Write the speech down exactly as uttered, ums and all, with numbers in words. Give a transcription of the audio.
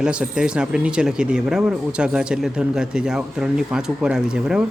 પહેલાં સત્યાવીસને આપણે નીચે લખી દઈએ, બરાબર? ઓછા ઘાત છે એટલે ધન ઘાત થઈ જાય. ત્રણની પાંચ ઉપર આવી જાય, બરાબર?